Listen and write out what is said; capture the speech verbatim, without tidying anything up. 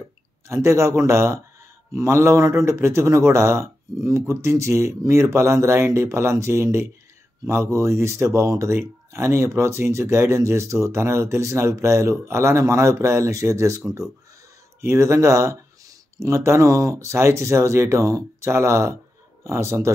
అంతేకాకుండా మనలో ఉన్నటువంటి ప్రతిభను కూడా గుర్తించి మీరు పలాంది రాయండి, పలాంది చేయండి, మాకు ఇది ఇస్తే బాగుంటుంది అని ప్రోత్సహించి గైడెన్స్ చేస్తూ తనకు తెలిసిన అభిప్రాయాలు అలానే మన అభిప్రాయాలను షేర్ చేసుకుంటూ ఈ విధంగా తను సాహిత్య సేవ చేయటం చాలా సంతోషం.